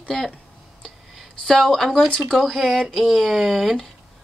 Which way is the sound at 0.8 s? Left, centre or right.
Centre.